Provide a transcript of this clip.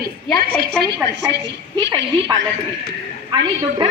या शैक्षणिक वर्षाची ही पहिली पालक भेट आणि दुग्ध.